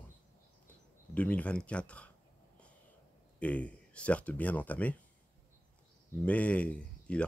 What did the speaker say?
2024 est certes bien entamé, mais il